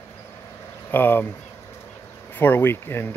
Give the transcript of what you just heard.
for a week, and